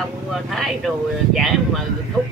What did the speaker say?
Thái rồi giải mà thuốc.